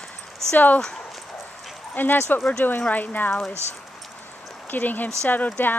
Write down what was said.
So, and that's what we're doing right now, is getting him settled down.